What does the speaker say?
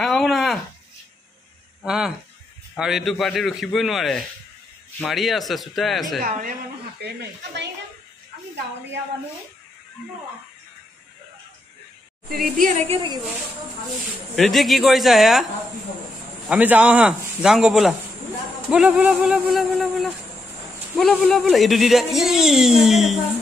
আহা আহা। আৰু এইটো পাৰ্টি ৰখিবই নোৱাৰে, মাৰিয়ে আছে, চুটাই আছে। আমি গাঁৱলীয়া মানুহ। ৰিদি এনেকে থাকিব। ৰিদি কি কৰিছা সেয়া? আমি যাওঁ হা, যাওঁ গৈ, ব'লা ব'লা ব'লা ব'লা ব'লা ব'লা ব'লা ব'লা ব'লা ব'লা। এইটো দি দে। ই।